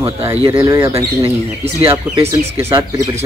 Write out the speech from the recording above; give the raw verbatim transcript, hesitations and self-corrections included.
होता है, ये रेलवे या बैंकिंग नहीं है, इसलिए आपको पेशेंस के साथ प्रिपरेशन।